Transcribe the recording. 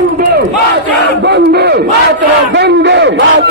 Bande! Bande!